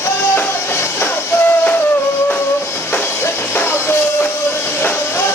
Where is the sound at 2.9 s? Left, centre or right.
Left.